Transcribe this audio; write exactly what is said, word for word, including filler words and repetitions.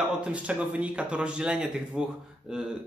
O tym, z czego wynika to rozdzielenie tych dwóch.